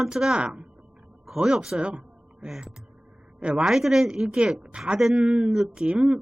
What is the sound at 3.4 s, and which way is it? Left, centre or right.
Speech, centre.